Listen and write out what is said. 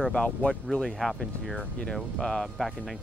About what really happened here, back in